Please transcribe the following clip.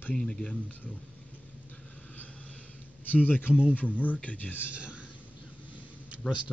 Pain again. So as soon as I come home from work, I just rest.